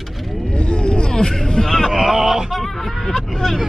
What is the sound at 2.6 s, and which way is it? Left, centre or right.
Vehicle, centre.